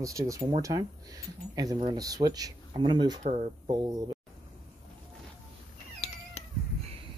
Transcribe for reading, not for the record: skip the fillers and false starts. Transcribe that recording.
Let's do this one more time, and then we're going to switch. I'm going to move her bowl a little bit.